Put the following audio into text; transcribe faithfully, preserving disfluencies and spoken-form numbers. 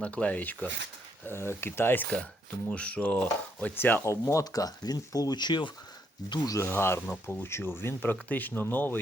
Наклеєчка е, китайська, тому що оця обмотка, він получив дуже гарно получив. Він практично новий.